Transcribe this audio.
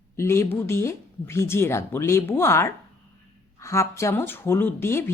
লেবু দিয়ে ভিজিয়ে রাখবো। লেবু আর হাফ চামচ হলুদ দিয়ে।